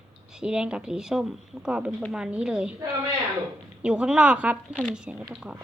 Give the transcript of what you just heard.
สีแดงกับสีส้มก็เป็นประมาณนี้เลย อยู่ข้างนอกครับ ถ้ามีเสียงก็ต้องขอ